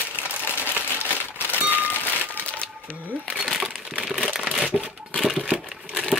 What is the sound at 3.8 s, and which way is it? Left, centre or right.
Crumpling, right.